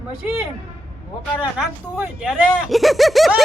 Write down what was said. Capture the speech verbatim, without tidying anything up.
Machine હોકારા નાખતું હોય ત્યારે.